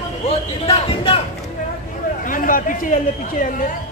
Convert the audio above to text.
तीन बार पीछे जाने, पीछे जाने।